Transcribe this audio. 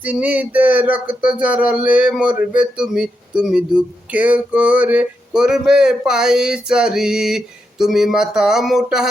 ফিলিস্তিনিদের রক্ত ঝরালে মরবে তুমি, তুমি দুঃখে করে করবে পাইচারি। তুমি মাথা মোটা।